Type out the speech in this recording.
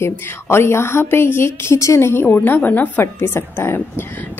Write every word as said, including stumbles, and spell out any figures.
और यहाँ पे ये खींचे नहीं ओढ़ना, वरना फट भी सकता है।